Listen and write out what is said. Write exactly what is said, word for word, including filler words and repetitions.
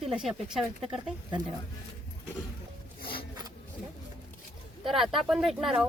अशी अपेक्षा व्यक्त करते. धन्यवाद. तर आता आपण भेटणार आहोत.